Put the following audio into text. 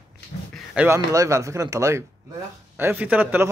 أيوه يا عم live على فكرة، انت live. لا يا أخي. أيوه في 3000.